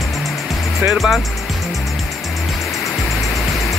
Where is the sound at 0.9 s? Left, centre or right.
Centre.